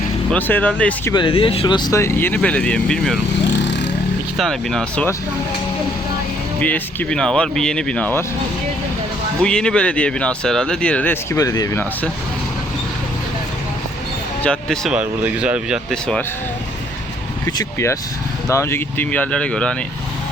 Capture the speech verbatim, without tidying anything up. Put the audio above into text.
Burası herhalde eski belediye. Şurası da yeni belediye mi bilmiyorum. İki tane binası var. Bir eski bina var, bir yeni bina var. Bu yeni belediye binası herhalde. Diğeri de eski belediye binası. Caddesi var burada. Güzel bir caddesi var. Küçük bir yer. Daha önce gittiğim yerlere göre hani.